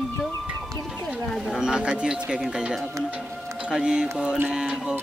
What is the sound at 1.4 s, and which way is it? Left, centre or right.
Speech, centre.